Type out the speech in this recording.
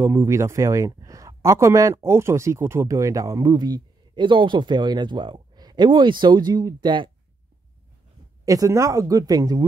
Movies are failing. Aquaman, also a sequel to a billion-dollar movie, is also failing as well. It really shows you that it's not a good thing to